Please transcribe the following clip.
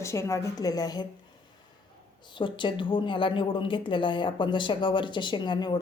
शेंगा घेतलेल्या आहेत, स्वच्छ धुवून याला निवडून घेतलेलं आहे. आपण जशा गवारीच्या शेंगा निवडतो.